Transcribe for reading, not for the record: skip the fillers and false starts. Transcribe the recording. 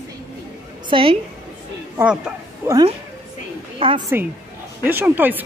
100? Ó, tá. Hã? Ah, sim. Deixa eu não tô.